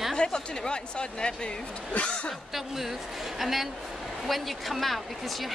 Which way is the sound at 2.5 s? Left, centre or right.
Centre.